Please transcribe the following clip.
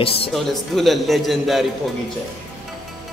So let's do the legendary Pogi check.